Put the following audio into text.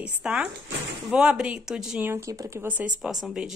Tá? Vou abrir tudinho aqui para que vocês possam ver de